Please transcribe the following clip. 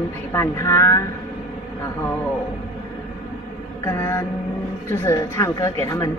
陪伴他，然后跟就是唱歌给他们。